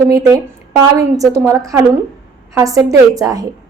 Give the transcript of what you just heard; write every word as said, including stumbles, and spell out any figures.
तुम्ही इथे पाव इंच तुम्हाला खालून हा शेप द्यायचा आहे.